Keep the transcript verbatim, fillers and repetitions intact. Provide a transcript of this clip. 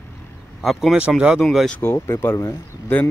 आपको मैं समझा दूंगा इसको पेपर में। Then.